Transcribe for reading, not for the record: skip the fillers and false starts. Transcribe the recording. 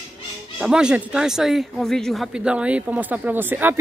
Tá bom, gente? Então é isso aí. Um vídeo rapidão aí pra mostrar pra você. Ah,